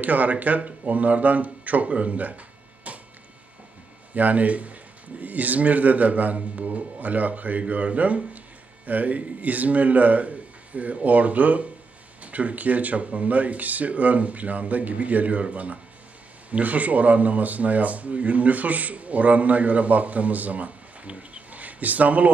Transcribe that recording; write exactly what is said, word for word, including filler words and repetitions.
Hareket onlardan çok önde. Yani İzmir'de de ben bu alakayı gördüm. Ee, İzmir'le Ordu Türkiye çapında ikisi ön planda gibi geliyor bana. Nüfus oranlamasına yap, nüfus oranına göre baktığımız zaman. Evet. İstanbul.